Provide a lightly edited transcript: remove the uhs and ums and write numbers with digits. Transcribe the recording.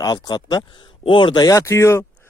Alt katta. Orada yatıyor.